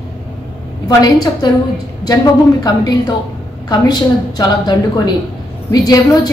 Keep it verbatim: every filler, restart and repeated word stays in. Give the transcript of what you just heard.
ఇవాళ ఏం చెప్తారు? జన్మభూమి కమిటీలతో కమిషన్ చాలా దండుకొని మీ జేబులో.